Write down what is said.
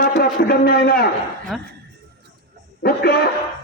ಪ್ರಾಪ್ತ ಕಮ್ಮಿ ಆಯ್ನ ಬುಕ್ಕ.